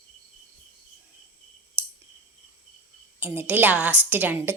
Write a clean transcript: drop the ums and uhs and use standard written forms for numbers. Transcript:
എന്നിട്ട് ലാസ്റ്റ് 2